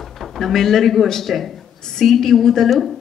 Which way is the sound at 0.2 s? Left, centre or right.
Centre.